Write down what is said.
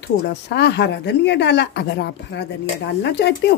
थोड़ा सा हरा धनिया डाला। अगर आप हरा धनिया डालना चाहते हो।